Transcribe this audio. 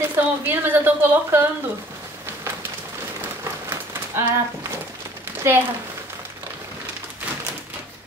Vocês estão ouvindo, mas eu tô colocando a terra.